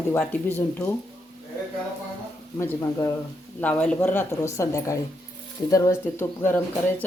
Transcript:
वाती भिजून ठेवू, म्हणजे मग लावायला बरं राहतं रोज संध्याकाळी. ते दररोज ते तूप गरम करायचं.